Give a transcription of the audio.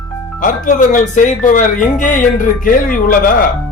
அற்புதங்கள் செய்பவர் எங்கே என்று கேள்வி உள்ளதா?